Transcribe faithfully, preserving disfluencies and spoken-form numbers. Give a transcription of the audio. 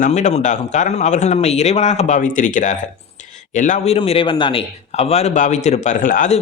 நம்மிடம் உண்டாகும். காரணம், அவர்கள் நம்மை இறைவனாக பாவித்திருக்கிறார்கள். எல்லா உயிரும் இறைவன் தானே, அவ்வாறு பாவித்திருப்பார்கள். அது.